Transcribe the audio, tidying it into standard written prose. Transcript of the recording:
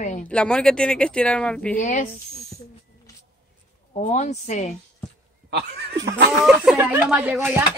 La Mónica tiene que estirar más el pie. 10, 11, 12, ahí nomás llegó ya.